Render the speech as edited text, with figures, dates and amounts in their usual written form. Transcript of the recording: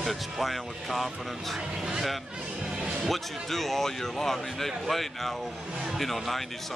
It's playing with confidence, and what you do all year long. I mean, they play now, 90 some.